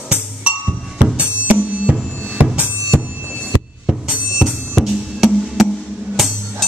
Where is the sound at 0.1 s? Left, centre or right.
Right.